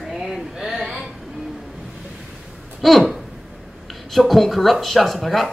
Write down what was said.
So kung corrupt siya sa.